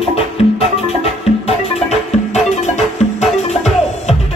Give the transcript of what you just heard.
(no speech)